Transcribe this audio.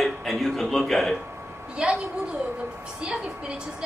And you can look at it. Я не буду вот всех их перечислять.